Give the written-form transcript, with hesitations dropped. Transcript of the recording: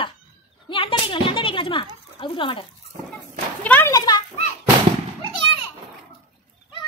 நீ அந்த அடிக்கலாம், நீ அந்த அடிக்கலாம் லட்சுமா. அது கூட்டு மாட்டேன். இங்க வா லட்சுமா.